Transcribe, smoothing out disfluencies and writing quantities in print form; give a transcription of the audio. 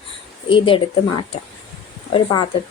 ഇതെടുത്ത് മാറ്റാം ഒരു പാത്രത്തിൽ.